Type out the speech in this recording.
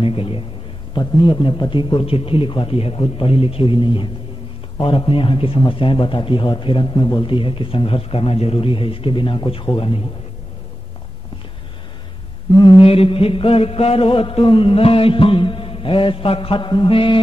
के लिए। पत्नी अपने पति को चिट्ठी लिखवाती है, खुद पढ़ी लिखी हुई नहीं है, और अपने यहाँ की समस्याएं बताती है और फिर अंत में बोलती है कि संघर्ष करना जरूरी है, इसके बिना कुछ होगा नहीं। मेरी फिक्र करो तुम नहीं, ऐसा खत में।